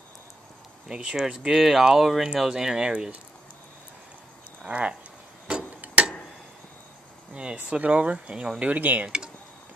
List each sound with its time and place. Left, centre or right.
0.8 s speech: centre
2.2 s speech: centre
4.6 s speech: right
7.7 s speech: right